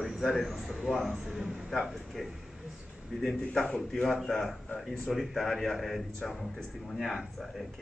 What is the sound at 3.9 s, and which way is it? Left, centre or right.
A man's voice, centre.